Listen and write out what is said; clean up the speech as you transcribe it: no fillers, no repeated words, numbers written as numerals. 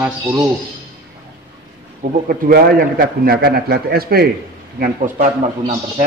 10. Pupuk kedua yang kita gunakan adalah TSP dengan fosfat 46%.